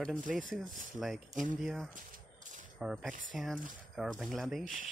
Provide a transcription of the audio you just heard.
Certain places like India or Pakistan or Bangladesh.